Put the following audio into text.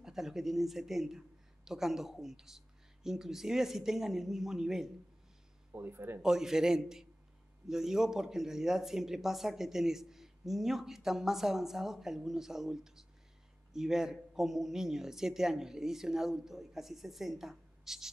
Hasta los que tienen 70, tocando juntos. Inclusive así tengan el mismo nivel. O diferente. O diferente. Lo digo porque en realidad siempre pasa que tenés niños que están más avanzados que algunos adultos. Y ver cómo un niño de 7 años le dice a un adulto de casi 60,